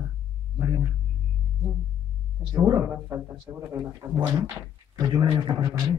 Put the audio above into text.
Mariana. No, ¿Seguro? Que no me hace falta, seguro que no me hace falta. Bueno, pues yo me la voy a preparar para mí.